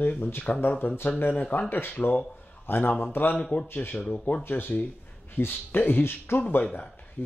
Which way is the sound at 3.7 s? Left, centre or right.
Left.